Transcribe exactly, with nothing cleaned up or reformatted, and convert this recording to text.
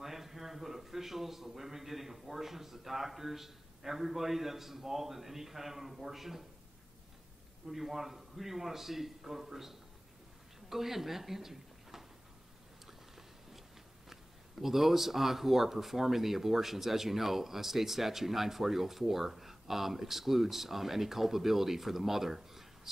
Planned Parenthood officials, the women getting abortions, the doctors, everybody that's involved in any kind of an abortion. Who do you want to, who do you want to see go to prison? Go ahead, Matt, answer. Well, those uh, who are performing the abortions, as you know, uh, State Statute nine forty oh four um, excludes um, any culpability for the mother.